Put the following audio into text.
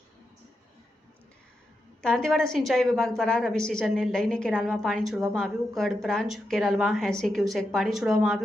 દાંતીવાડા સિંચાઈ વિભાગ દ્વારા રવિ સિઝનને લઈને કેનાલમાં પાણી છોડવામાં આવ્યું. ગઢ બ્રાન્ચ કેનાલમાં 80 ક્યુસેક પાણી છોડવામાં આવ્યું.